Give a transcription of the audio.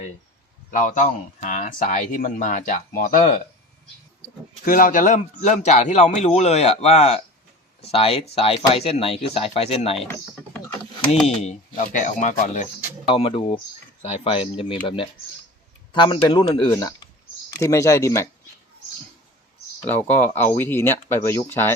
เราต้องหาสายที่มันมาจากมอเตอร์ คือเราจะเริ่มจากที่เราไม่รู้เลยอะว่า สายไฟเส้นไหนคือสายไฟเส้นไหน นี่เราแกะออกมาก่อนเลย เรามาดูสายไฟมันจะมีแบบเนี้ย ถ้ามันเป็นรุ่นอื่นๆอะ ที่ไม่ใช่ D-Max เราก็เอาวิธีเนี้ยไปประยุกต์ใช้